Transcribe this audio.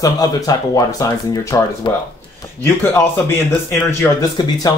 Some other type of water signs in your chart as well. You could also be in this energy, or this could be telling